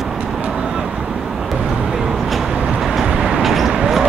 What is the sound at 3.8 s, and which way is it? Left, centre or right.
Basketball bounce, centre.